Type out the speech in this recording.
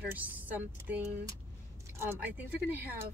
Or something. I think they're gonna have